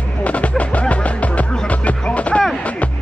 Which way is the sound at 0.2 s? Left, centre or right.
Left.